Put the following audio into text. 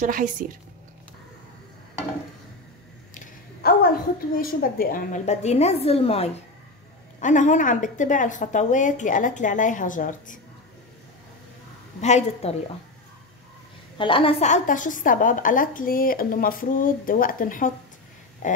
شو رح يصير. أول خطوة شو بدي اعمل؟ بدي نزل مي. أنا هون عم بتبع الخطوات اللي قالت لي عليها جارتي بهيدي الطريقة. هلا أنا سألتها شو السبب، قالت لي انه مفروض وقت نحط.